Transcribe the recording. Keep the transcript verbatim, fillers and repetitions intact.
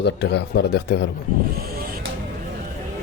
হাজার টাকা, আপনারা দেখতে পারবেন।